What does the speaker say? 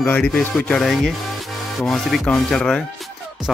गाड़ी पे इसको चढ़ाएंगे, तो वहाँ से भी काम चल रहा है।